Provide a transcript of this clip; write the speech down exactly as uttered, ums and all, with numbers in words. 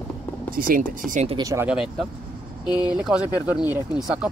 Si sente, si sente che c'è la gavetta. E le cose per dormire, quindi sacco a